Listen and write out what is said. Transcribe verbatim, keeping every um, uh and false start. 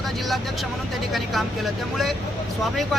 जिल्हाध्यक्ष म्हणून त्या ठिकाणी काम केलं. त्यामुळे स्वाभाविक.